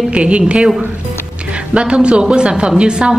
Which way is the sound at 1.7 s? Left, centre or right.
Right.